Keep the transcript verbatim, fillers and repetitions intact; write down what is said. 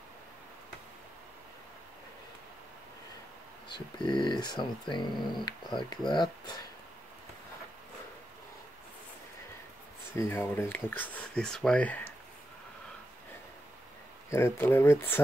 Should be something like that. See how it looks this way. Get it a little bit.